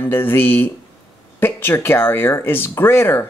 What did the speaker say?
the picture carrier is greater.